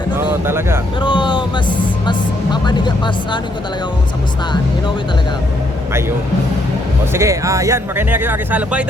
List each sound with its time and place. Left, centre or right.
0.4 s speech: centre
1.0 s speech: centre
7.1 s speech: centre